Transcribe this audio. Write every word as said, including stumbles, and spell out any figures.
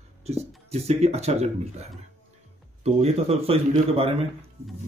जिस जिससे कि अच्छा रिजल्ट मिलता है हमें। तो ये तो दोस्तों इस वीडियो के बारे में।